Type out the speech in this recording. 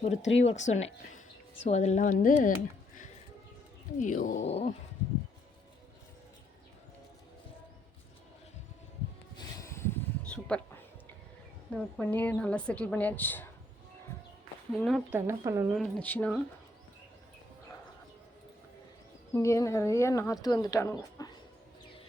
ஒரு 3 ஒர்க் சொன்னேன். ஸோ அதெல்லாம் வந்து ஐயோ சூப்பர். இந்த ஒர்க் பண்ணி நல்லா செட்டில் பண்ணியாச்சு. இன்னொருத்தன் என்ன பண்ணணும்னு நினச்சின்னா, இங்கே நிறைய நாற்று வந்துட்டானுங்க.